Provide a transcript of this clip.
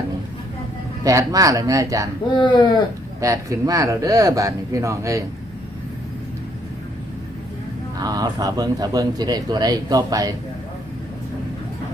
8มาแล้วแม่อาจารย์ เออ 8ขึ้นมาแล้วเด้อบาทนี้พี่น้องเอ้ยเอาถ้าเบิ้งจะได้ตัวใดอีกต่อไป